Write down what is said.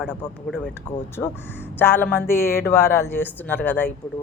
వడపప్పు కూడా పెట్టుకోవచ్చు. చాలామంది 7 వారాలు చేస్తున్నారు కదా ఇప్పుడు.